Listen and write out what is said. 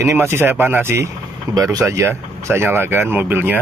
Ini masih saya panasi, baru saja saya nyalakan mobilnya.